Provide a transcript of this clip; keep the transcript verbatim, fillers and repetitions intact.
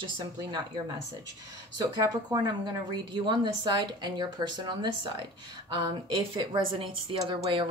Just simply not your message. So Capricorn, I'm gonna read you on this side and your person on this side. Um, if it resonates the other way around,